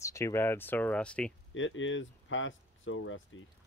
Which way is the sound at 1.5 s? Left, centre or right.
Left.